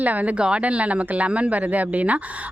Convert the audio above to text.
வந்து கார்டனில் நமக்கு லெமன் வருது அப்படின்னா